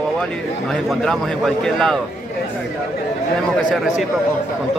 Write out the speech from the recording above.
Wali nos encontramos en cualquier lado. Tenemos que ser recíprocos con